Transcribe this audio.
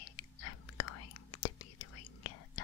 I'm going to be doing.